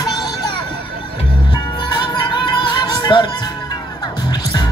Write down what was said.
Start.